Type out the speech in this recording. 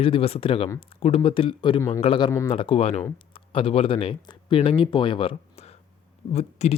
7 ദിവസത്തിനകം കുടുംബത്തിൽ ഒരു മംഗളകർമ്മം നടക്കുവാനോ അതുപോലെ തന്നെ പിണങ്ങിപ്പോയവർ.